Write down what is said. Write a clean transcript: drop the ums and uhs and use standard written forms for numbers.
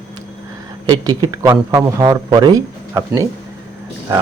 এই ticket confirm হওয়ার পরেই আপনি